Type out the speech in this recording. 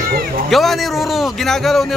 Gawa ni Ruru, ginagalaw ni